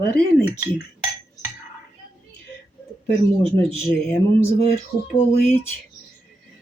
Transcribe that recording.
Вареники. Тепер можна джемом зверху полить.